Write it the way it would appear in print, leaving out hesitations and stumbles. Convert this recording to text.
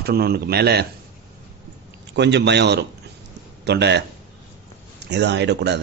ஆஃப்டர்நூனுக்கு மேலே கொஞ்சம் பயம் வரும், தொண்டை எதுவும் ஆகிடக்கூடாது.